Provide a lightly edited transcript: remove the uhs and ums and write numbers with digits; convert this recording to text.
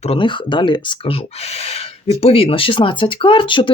Про них далі скажу. Відповідно, 16 карт, 4.